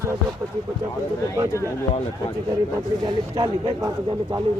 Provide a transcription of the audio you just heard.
600 25 50 75 5000 25 30 35 40 40 ભાઈ 5040.